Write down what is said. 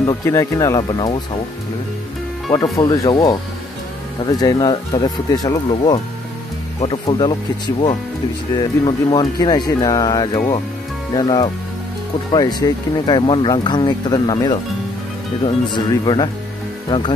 To kina kina la banabo sabo. Waterfall te jabo. Tate jaina tate footage olop lobo. Waterfall te olop khichibo. Etu piche te nodi moikhan kina aise na jabo. Ena na kot pra aise, kineka moikhan Rangkhang ekta te name toh. Etu Nzü River na. Rangkhang.